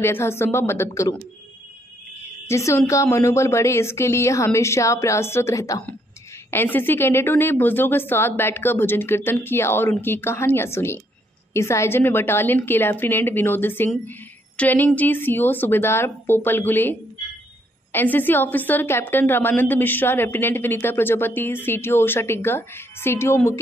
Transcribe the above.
यथासंभव मदद करूं, जिससे उनका मनोबल बढ़े। इसके लिए हमेशा प्रयासरत रहता हूं। एनसीसी कैडेटों ने बुजुर्ग साथ बैठकर भजन कीर्तन किया और उनकी कहानियां सुनी। इस आयोजन में बटालियन के lieutenant Vinod Singh, training GCO Subedar Popal Gule, NCC officer captain Ramanand Mishra, lieutenant Vinita Prajapati, CTO Usha Tigga, CTO.